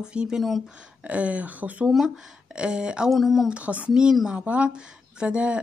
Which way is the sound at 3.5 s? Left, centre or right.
Centre.